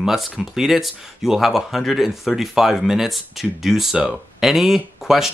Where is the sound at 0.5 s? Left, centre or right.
Centre.